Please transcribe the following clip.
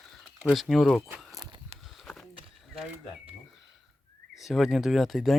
Лиш ні року. 9 день, ну. Сьогодні дев'ятий день.